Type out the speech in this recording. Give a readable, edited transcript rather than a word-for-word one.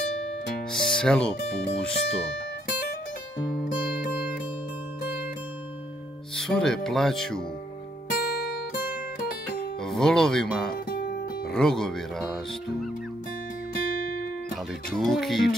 Selo pusto. Cure plaću, volovima rogovi rastu, ali Đukić.